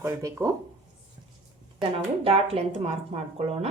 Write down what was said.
ಕೊಳ್ಬೇಕು. ಈಗ ನಾವು dot length mark ಮಾಡ್ಕೊಳ್ಳೋಣ.